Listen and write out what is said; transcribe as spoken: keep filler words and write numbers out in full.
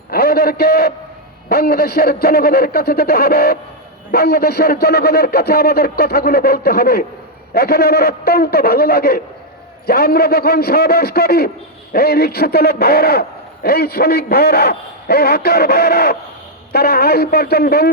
আমাদেরকে বাংলাদেশের জনগণের কাছে যেতে হবে, বাংলাদেশের জনগণের কাছে আমাদের কথাগুলো বলতে হবে। এখানে আমার অত্যন্ত ভালো লাগে যে আমরা যখন সমাবেশ করি, এই রিক্সা চালক ভাইয়েরা, এই শ্রমিক ভাইয়েরা, এই হকার ভাইয়েরা, তারা আয় উপার্জন বন্ধ।